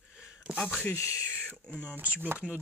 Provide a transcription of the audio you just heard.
Après, on a un petit bloc-notes.